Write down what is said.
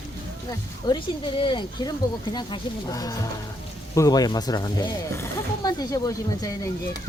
그러니까 어르신들은 기름 보고 그냥 가신 분도 계세요. 먹어봐야 맛을 아는데. 네, 한 번만 드셔보시면 저희는 이제.